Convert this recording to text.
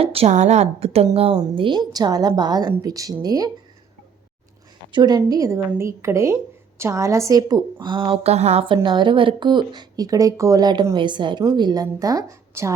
చాలా అద్భుతంగా ఉంది, చాలా బాగా అనిపించింది. చూడండి, ఇదిగోండి ఇక్కడే చాలాసేపు ఒక half an hour వరకు ఇక్కడే కోలాటం వేశారు వీళ్ళంతా.